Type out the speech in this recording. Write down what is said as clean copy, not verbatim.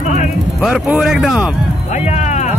भरपूर एकदम। भैया।